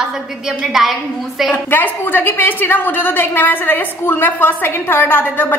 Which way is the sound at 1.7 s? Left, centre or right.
Left.